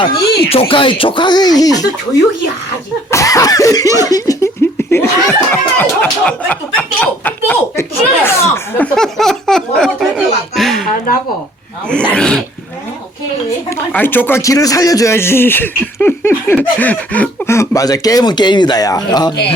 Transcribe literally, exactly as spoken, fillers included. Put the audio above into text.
이 조카, 조카가 이 또 교육이야. 백도 백도 백도. 출연했잖아. 아, 나고. 아, 우리 딸이. 어, 오케이. 아이, 조카 길을 살려줘야지. 맞아, 게임은 게임이다, 야. 어?